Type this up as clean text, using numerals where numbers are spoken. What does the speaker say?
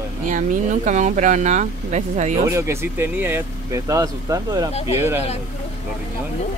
Ni a mí nunca me han operado nada, gracias a Dios. Lo único que sí tenía, ya me estaba asustando, eran piedras en los riñones.